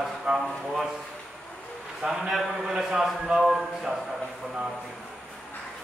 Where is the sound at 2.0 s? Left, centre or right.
Centre.